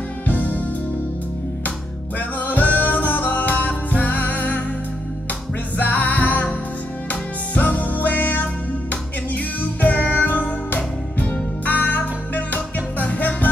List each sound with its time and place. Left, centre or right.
0.3 s music: left
2.1 s music: left
5.8 s music: left